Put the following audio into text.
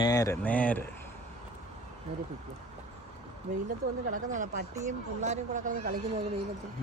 നേരെ നേരെ. വെയിലത്ത് വന്ന് കിടക്കുന്നതാണ് പട്ടിയും പിള്ളേരും കൂടെ കിടന്ന് കളിക്കുന്നത് വെയിലത്ത്.